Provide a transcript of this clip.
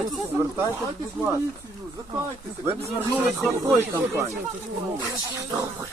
Звертайтесь, будь ласка. Ви б звернулись до тої компанії.